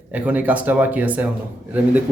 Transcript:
এখন এই কাজটা বাকি আছে এখনো, এটার মধ্যে।